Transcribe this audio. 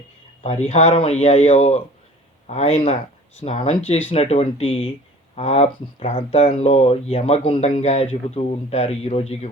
పరిహారం అయ్యాయో ఆయన స్నానం చేసినటువంటి ఆ ప్రాంతంలో యమగుండంగా చెబుతూ ఉంటారు ఈ రోజుకి.